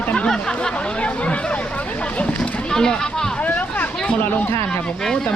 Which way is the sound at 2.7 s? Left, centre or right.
Centre.